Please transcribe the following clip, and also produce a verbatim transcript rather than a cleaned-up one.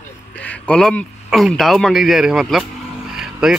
कलम दाव मांगे जाए रहे मतलब। तो ये।